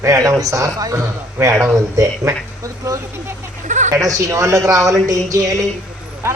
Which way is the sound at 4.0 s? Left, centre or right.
Right.